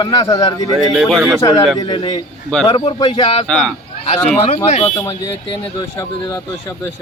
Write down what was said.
50,000 दिले नाही, कोणी 20,000 दिले नाही. भरपूर पैसे आज पण असं म्हणून नाही. सर्वात महत्वाचं म्हणजे त्याने जो शब्द दिला तो शब्द.